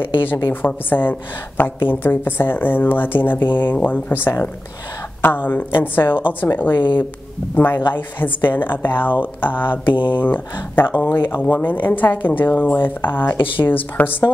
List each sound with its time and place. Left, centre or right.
0.0 s speech: left